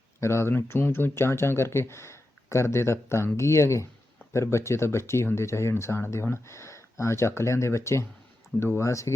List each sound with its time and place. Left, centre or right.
0.2 s speech: left
4.2 s a sound: left
4.5 s speech: left